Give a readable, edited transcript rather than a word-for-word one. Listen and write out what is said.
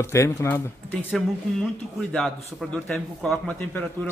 Térmico, nada. Tem que ser com muito cuidado. O soprador térmico coloca uma temperatura.